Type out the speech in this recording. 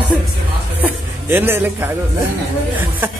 हेर्ने यसले खाएको।